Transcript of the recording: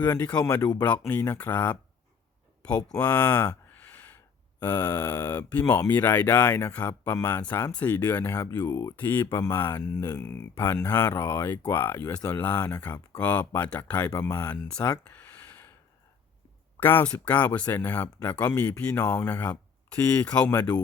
พื่อนที่เข้ามาดูบล็อกนี้นะครับ พบว่าพี่หมอมีรายได้นะครับ ประมาณ 3-4 เดือนนะครับ อยู่ที่ประมาณ 1,500 กว่า US ดอลลาร์นะครับ ก็มาจากไทยประมาณสัก 99%นะครับ แต่ก็มีพี่น้องนะครับที่เข้ามาดู